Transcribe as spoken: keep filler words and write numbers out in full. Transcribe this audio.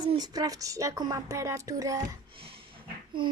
Mi sprawdź, jaką ma temperaturę.